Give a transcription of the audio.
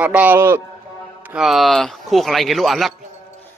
ដល់ខួរកន្លែងគេលក់អាឡឹក។